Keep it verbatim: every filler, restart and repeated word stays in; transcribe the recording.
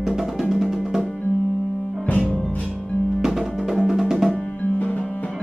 (no speech)